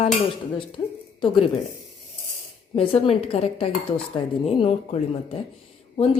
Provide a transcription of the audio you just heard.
ಕಾಲು ಲೋಟದಷ್ಟು ತೊಗರಿಬೇಳೆ. ಮೆಸರ್ಮೆಂಟ್ ಕರೆಕ್ಟಾಗಿ ತೋರಿಸ್ತಾ ಇದ್ದೀನಿ, ನೋಡ್ಕೊಳ್ಳಿ. ಮತ್ತು ಒಂದು.